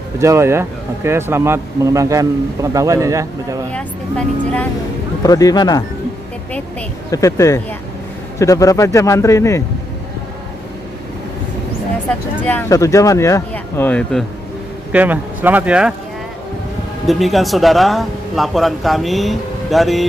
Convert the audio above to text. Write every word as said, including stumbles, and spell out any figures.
Jawa ya. Oke, selamat mengembangkan pengetahuannya ya, Jawa. Ya, Stefani Jeranu. Prodi mana? T P T. T P T. Iya. Sudah berapa jam antri ini? Saya satu jam. Satu jaman ya? Iya. Oh itu. Oke, Mas. Selamat ya. Ya. Demikian saudara laporan kami dari